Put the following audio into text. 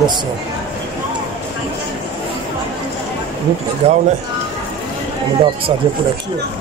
Assim, ó. Muito legal, né? Vamos dar uma passadinha por aqui, ó.